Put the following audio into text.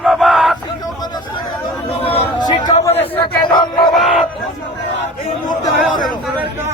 ধন্যবাদ, শিক্ষা উপদেষ্টাকে ধন্যবাদ।